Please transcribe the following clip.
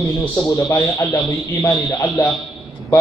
Saboda bayan Allah mu yi imani da Allah.